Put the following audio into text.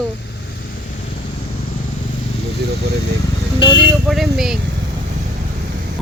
নদীর ওপরে মেঘ। নদীর ওপরে মেঘ।